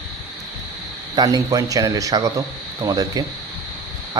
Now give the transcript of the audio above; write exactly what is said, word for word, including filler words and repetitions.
Turning point চ্যানেলে স্বাগত তোমাদেরকে।